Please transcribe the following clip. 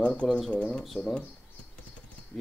Sonar colon sonar.